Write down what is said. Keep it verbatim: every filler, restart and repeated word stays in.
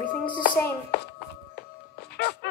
Everything's the same.